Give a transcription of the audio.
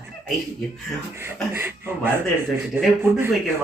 ஐயோ, மருந்து எடுத்து வச்சுட்டு புண்ணுக்கு வைக்கிற.